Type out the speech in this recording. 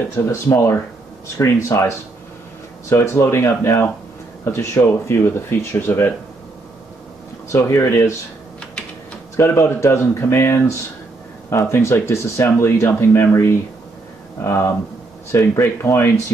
To the smaller screen size. So it's loading up now. I'll just show a few of the features of it. So here it is. It's got about a dozen commands, things like disassembly, dumping memory, setting breakpoints.